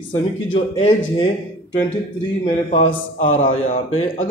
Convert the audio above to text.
समी की जो एज है 23 मेरे पास आ रहा है यहाँ पे। अगर।